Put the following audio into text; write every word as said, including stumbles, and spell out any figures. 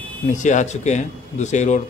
नीचे आ चुके हैं दूसरे रोड।